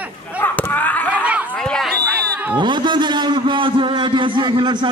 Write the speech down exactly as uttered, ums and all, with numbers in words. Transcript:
अत्यन्तै राम्रो प्रहार थियो एटिएससी खेलाडी।